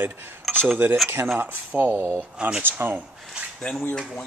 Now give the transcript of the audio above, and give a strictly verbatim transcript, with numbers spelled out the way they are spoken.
So that it cannot fall on its own. Then we are going